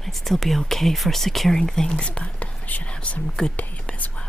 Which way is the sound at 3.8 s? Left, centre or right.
Left.